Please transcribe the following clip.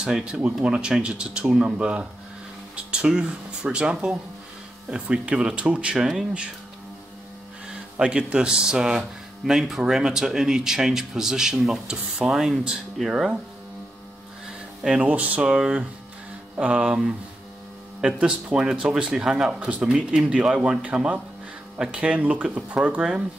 Say we want to change it to tool number 2, for example. If we give it a tool change, I get this name parameter any change position not defined error. And also at this point it's obviously hung up because the MDI won't come up. I can look at the program.